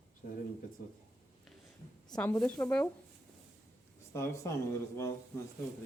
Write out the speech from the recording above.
Ще гривень 500. Сам будеш робив? Ставив сам, але розвал на СТО.